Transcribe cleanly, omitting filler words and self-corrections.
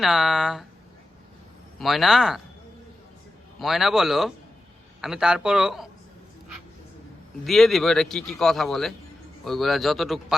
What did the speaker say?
না ময়না, ময়না বলো, আমি তারপরও দিয়ে দিব এটা কি কি কথা বলে ওইগুলা যতটুকু।